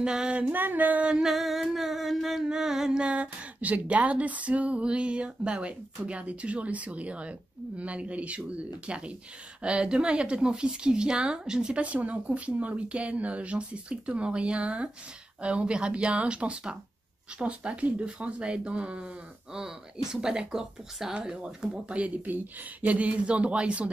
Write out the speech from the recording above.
Na, na, na, na, na, na, na, na. Je garde le sourire. Bah ouais, faut garder toujours le sourire malgré les choses qui arrivent. Demain, il y a peut-être mon fils qui vient. Je ne sais pas si on est en confinement le week-end. J'en sais strictement rien. On verra bien. Je pense pas. Je pense pas que l'Île-de-France va être dans... Ils sont pas d'accord pour ça. Alors, je comprends pas. Il y a des pays, il y a des endroits, ils sont